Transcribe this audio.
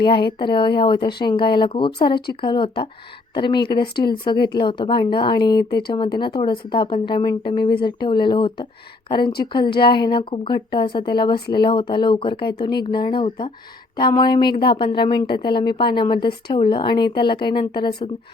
आहे. तर ह्या होत्या शेंगा, याला खूप सारा चिखल होता. तर मी इकडे स्टीलचं घेतलं होतं भांडं आणि त्याच्यामध्ये ना थोडंसं 10-15 मिनटं मी भिजत ठेवलेलं होतं, कारण चिखल जे आहे ना खूप घट्ट असा त्याला बसलेला होता, लवकर काही तो निघणार नव्हता. त्यामुळे मी एक 10-15 मिनटं त्याला मी पाण्यामध्येच ठेवलं आणि त्याला काही नंतर असं.